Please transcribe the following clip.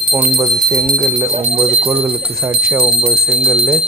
9 செங்கல், 9 கோள்களுக்கு சாட்சியாக 9 செங்கல்.